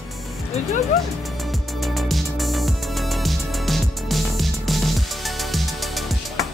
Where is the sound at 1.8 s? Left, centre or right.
Centre.